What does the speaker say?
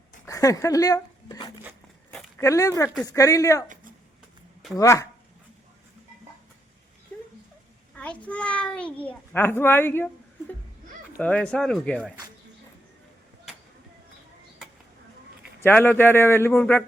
કરી લ્યો, કરી લ્યો, પ્રેક્ટિસ કરી લ્યો. વાહ. હાથમાં આવી ગયા. હાથમાં આવી ગયો તો હવે સારું કહેવાય. ચાલો ત્યારે હવે લીંબુ.